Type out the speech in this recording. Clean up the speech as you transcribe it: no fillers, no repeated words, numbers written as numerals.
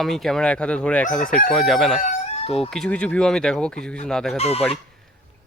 আমি ক্যামেরা এক হাতে ধরে এক হাতে সেট করা যাবে না, তো কিছু কিছু ভিউ আমি দেখাবো, কিছু কিছু না দেখাতেও পারি।